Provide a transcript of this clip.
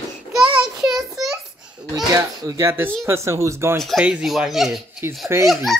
Got a Christmas. We got this person who's going crazy right here. She's crazy.